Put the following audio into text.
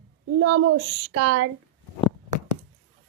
নমস্কার।